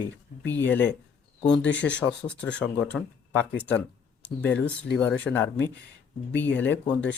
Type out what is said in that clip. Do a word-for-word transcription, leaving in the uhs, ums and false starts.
BLA কোন দেশের সশস্ত্র সংগঠন? Pakistan. Baloch liberation army BLA কোন দেশের?